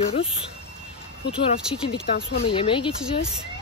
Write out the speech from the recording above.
Fotoğraf çekildikten sonra yemeğe geçeceğiz.